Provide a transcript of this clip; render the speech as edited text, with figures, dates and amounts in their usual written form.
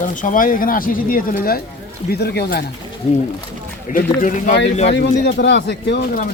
কারণ সবাই এখানে আসি এসে দিয়ে চলে যায়, ভিতরে কেউ যায় না। এটা ভিতরে না দিলে বাড়িবন্দি যাত্রা আছে, কেউ গ্রামে।